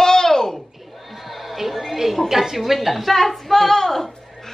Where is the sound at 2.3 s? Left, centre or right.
Centre.